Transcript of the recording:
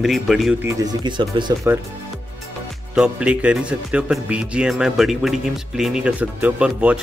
बड़ी होती है जैसे कि सबवे सफ़र तो आप प्ले कर ही सकते हो, पर BGMI बड़ी बड़ी गेम्स प्ले नहीं कर सकते हो, पर वॉच।